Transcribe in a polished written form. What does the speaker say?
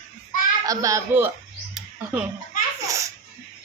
Babu.